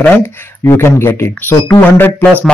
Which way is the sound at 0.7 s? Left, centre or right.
Left.